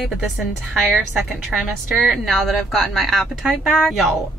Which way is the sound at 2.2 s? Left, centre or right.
Centre.